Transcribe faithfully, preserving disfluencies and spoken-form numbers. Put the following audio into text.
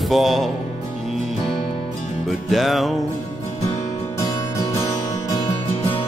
Fall, but down.